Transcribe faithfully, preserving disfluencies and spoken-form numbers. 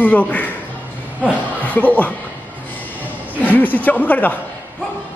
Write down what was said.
ろく、ご、じゅうなな、抜かれた。